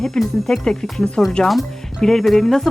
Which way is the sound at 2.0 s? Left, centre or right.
Centre.